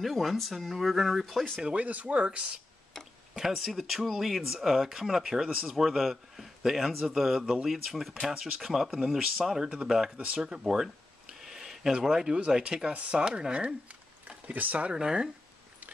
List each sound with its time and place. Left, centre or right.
0.0 s a man's voice: centre
1.8 s speech: right
3.3 s a man's voice: centre
7.4 s speech: centre
7.7 s a man's voice: centre; by 10.6 s right
10.7 s a sound: centre
12.4 s speech: centre
14.5 s speech: right
14.8 s speech: right